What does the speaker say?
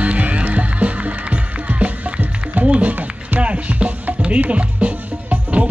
Музыка, кач, ритм.